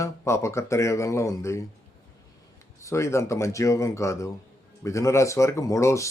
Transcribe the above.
పాపకర్తరి యోగంలో ఉంది. సో ఇదంత మంచి యోగం కాదు. మిథున రాశి వారికి మూడవ